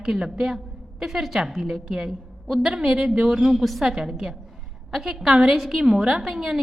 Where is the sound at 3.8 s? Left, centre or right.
Centre.